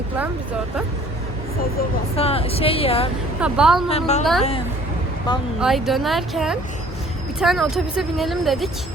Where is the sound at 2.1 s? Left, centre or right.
Centre.